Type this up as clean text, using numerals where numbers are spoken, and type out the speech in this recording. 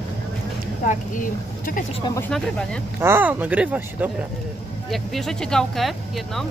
Tak i czekaj coś tam, bo się nagrywa, nie? A, nagrywa się, dobra. Jak bierzecie gałkę jedną.